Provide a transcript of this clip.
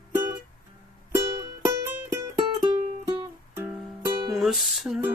무슨.